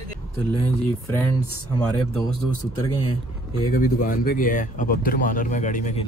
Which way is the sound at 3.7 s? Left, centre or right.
Left.